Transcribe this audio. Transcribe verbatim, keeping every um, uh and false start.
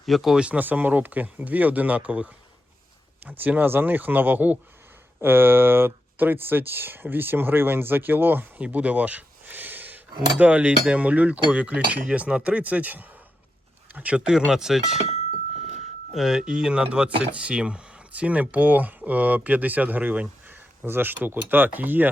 Якогось на саморобки. Дві одинакових. Ціна за них на вагу е, тридцять вісім гривень за кіло, і буде ваш. Далі йдемо. Люлькові ключі є на тридцять, чотирнадцять е, і на двадцять сім. Ціни по е, п'ятдесят гривень за штуку. Так, є.